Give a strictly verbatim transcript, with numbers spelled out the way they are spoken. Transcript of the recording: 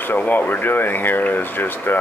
So what we're doing here is just uh,